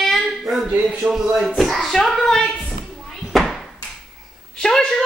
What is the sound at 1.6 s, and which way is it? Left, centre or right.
Speech, centre.